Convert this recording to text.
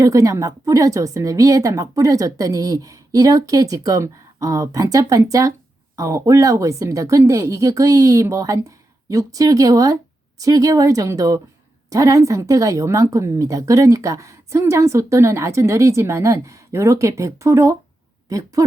그냥 막 뿌려줬습니다. 위에다 막 뿌려줬더니 이렇게 지금 반짝반짝 올라오고 있습니다. 근데 이게 거의 뭐 한 6, 7개월, 7개월 정도 자란 상태가 요만큼입니다. 그러니까 성장 속도는 아주 느리지만은 요렇게 100%